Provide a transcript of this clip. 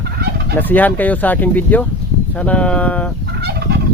Nasiyahan kayo sa aking video. Sana.